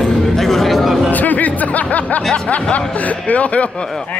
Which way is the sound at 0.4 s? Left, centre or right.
Centre.